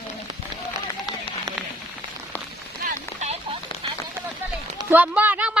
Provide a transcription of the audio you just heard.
ท่วมบ่ทางบ